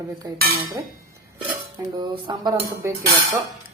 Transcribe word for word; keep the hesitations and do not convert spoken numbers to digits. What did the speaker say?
ಬೇಕಾಯ್ತು ನೋಡ್ರಿ. ಆ್ಯಂಡು ಸಾಂಬಾರು ಅಂತೂ ಬೇಕಿವತ್ತು.